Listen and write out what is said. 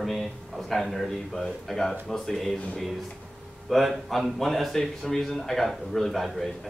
For me, I was kind of nerdy, but I got mostly A's and B's. But on one essay, for some reason, I got a really bad grade. I